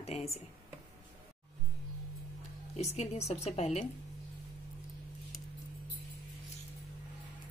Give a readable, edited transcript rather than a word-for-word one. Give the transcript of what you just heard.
हैं इसे। इसके लिए सबसे पहले।